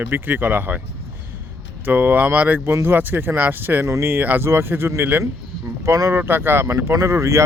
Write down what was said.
বিক্রি করা হয়। তো আমার এক বন্ধু আজকে এখানে আসছেন, উনি আজোয়া খেজুর নিলেন 15 টাকা, মানে 15 রিয়াল।